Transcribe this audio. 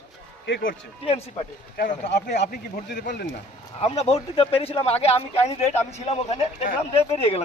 কে করছে? TMC party. কেন তো আপনি কি ভোট দিতে পারলেন না? আমরা ভোট দিতে পেরেছিলাম আগে, আমি ক্যান্ডিডেট, আমি ছিলাম ওখানে, দেখলাম, দিয়ে বেরিয়ে গেলাম।